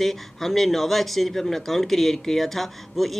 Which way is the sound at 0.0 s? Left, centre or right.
Centre.